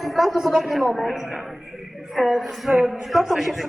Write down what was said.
Bardzo podobny moment. Toczą się.